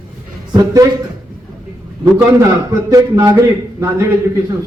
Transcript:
प्रत्येक दुकानदार, प्रत्येक नागरिक नांदेड एज्युकेशन.